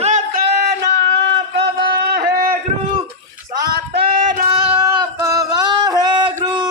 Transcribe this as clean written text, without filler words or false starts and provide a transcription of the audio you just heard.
Satnam Waheguru, Satnam Waheguru.